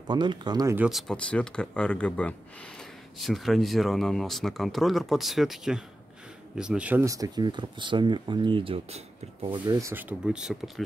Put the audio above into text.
Панелька, она идет с подсветкой RGB. Синхронизирована у нас на контроллер подсветки. Изначально с такими корпусами он не идет. Предполагается, что будет все подключено.